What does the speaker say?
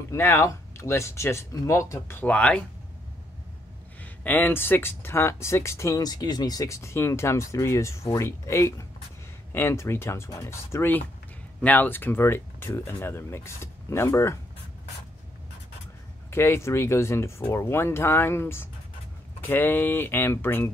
Now, let's just multiply. And 16 times 3 is 48. And 3 times 1 is 3. Now let's convert it to another mixed number. Okay, 3 goes into 4 1 times. Okay, and bring